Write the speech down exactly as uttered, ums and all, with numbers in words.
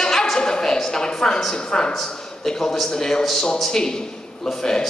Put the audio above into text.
Out of the face. Now in France, in France, they call this the nail sortie la face.